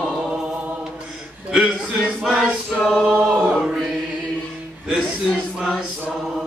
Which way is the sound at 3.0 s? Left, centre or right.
Right.